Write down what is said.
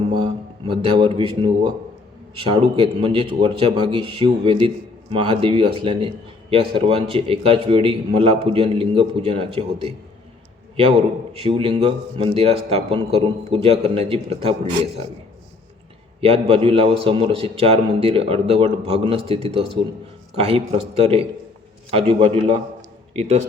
ब्रह्मा, मध्यावर विष्णू व शाडुकेत म्हणजेच वरच्या भागी शिव, वेदीत महादेवी असल्याने या सर्वांचे एकाच वेळी मलापूजन लिंगपूजनाचे होते. यावरून शिवलिंग मंदिरात स्थापन करून पूजा करण्याची प्रथा पडली असावी. याच बाजूला व समोर असे चार मंदिरे अर्धवट भग्न स्थितीत असून काही प्रस्तरे आजूबाजूला इतर.